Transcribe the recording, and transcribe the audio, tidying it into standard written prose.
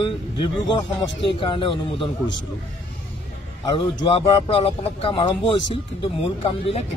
ডিব্ৰুগড় সমষ্টিৰ কাৰণে অনুমোদন কৰিছিলোঁ আৰু যোৱাবাৰৰ পৰা অলপ অলপ কাম আৰম্ভ হৈছিল, কিন্তু মূল কামবিলাক।